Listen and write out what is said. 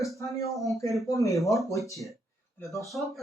স্থানীয় অঙ্কের উপর নির্ভর করছে। তাহলে দশক।